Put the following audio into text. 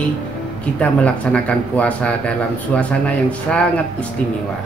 Kita melaksanakan puasa dalam suasana yang sangat istimewa.